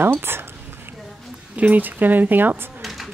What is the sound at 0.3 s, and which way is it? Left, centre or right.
Speech, right.